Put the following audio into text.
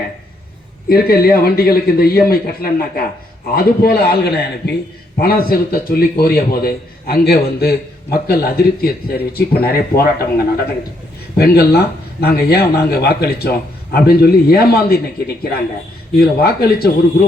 இருக்கு இல்லையா, வண்டிகளுக்கு இந்த இஎம்ஐ கட்டலன்னாக்கா அது போல ஆள்களை அனுப்பி பணம் செலுத்த சொல்லி கோரிய போது அங்கே வந்து மக்கள் அதிருப்தியை தெரிவித்து இப்போ நிறைய போராட்டம் அங்கே நடந்துக்கிட்டு இருக்கு. பெண்கள்லாம் நாங்கள் ஏன் நாங்கள் வாக்களித்தோம் அப்படின்னு சொல்லி ஏமாந்து இன்னைக்கு நிற்கிறாங்க. இதில் வாக்களித்த ஒரு குரூப்.